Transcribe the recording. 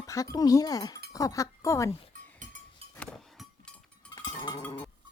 พักตรงนี้แหละ ขอพักก่อน